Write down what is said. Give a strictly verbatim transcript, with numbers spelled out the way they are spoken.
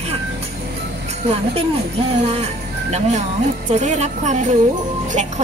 ค่ะ หวังเป็นอย่างยิ่งว่าน้องๆ จะได้รับความรู้และข้อ